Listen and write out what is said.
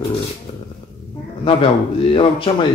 N-aveau, erau cea mai